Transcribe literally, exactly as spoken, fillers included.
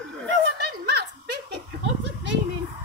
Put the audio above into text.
No, I meant Matt's big. I wasn't meaning.